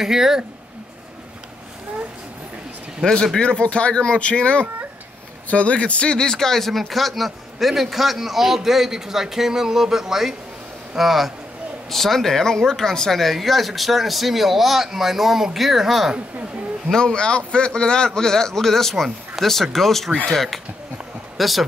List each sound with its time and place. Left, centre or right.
0.0 s speech: centre
3.3 s speech: left; by 11.3 s centre
11.9 s speech: centre
16.9 s a man's voice: left; by 21.6 s centre